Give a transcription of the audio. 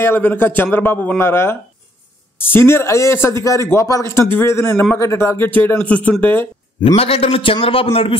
వెనుక చంద్రబాబు ఉన్నారా? Senior IAS అధికారి గోపాలకృష్ణ ద్వివేదిని నిమ్మగడ్డ టార్గెట్ చేయడాన్ని చూస్తుంటే నిమ్మగడ్డను చంద్రబాబు.